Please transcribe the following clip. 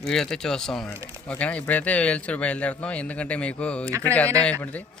Video అయితే చూస్తూ ఉండండి, ఓకేనా? ఇప్పుడైతే వేల్చూరు బయలుదేరుతున్నాం, ఎందుకంటే మీకు ఇప్పటికే అర్థమైపోయింది.